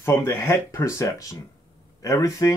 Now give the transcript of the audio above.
From the head perception, everything.